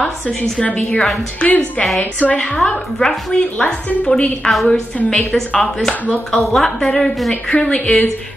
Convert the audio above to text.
So she's gonna be here on Tuesday. So I have roughly less than 48 hours to make this office look a lot better than it currently is.